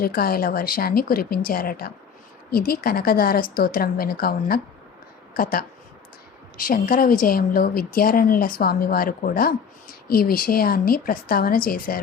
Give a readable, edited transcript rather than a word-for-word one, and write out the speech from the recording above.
ఉసిరికాయల వర్షాన్ని కురిపించారట. ఇది కనకధార స్తోత్రం వెనుక ఉన్న కథ. శంకర విజయంలో విద్యారణ్యుల స్వామివారు కూడా ఈ విషయాన్ని ప్రస్తావన చేశారు.